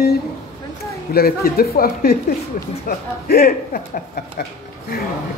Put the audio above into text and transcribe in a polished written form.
Vous l'avez pris deux fois.